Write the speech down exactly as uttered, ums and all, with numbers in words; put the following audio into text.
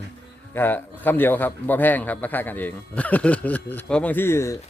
ก็คำเดียวครับบ่แพงครับราคากันเอง เพราะบางที่